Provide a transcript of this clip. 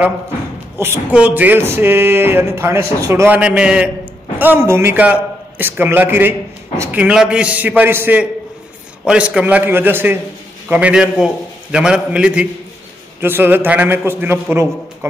उसको जेल से यानी थाने से छुड़वाने में अहम भूमिका इस कमला की रही। इस कमला की सिफारिश से और इस कमला की वजह से कॉमेडियन को जमानत मिली थी, जो सदर थाने में कुछ दिनों पूर्व।